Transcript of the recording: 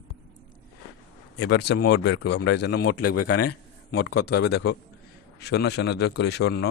এবার হচ্ছে মোট বের করবো আমরা, এই জন্য মোট লিখবো এখানে। মোট কত হবে দেখো, 0 0 যোগ করি 0।